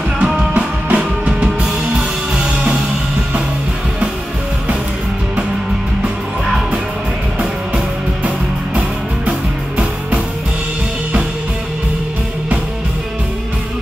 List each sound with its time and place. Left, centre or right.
0.2 s music: right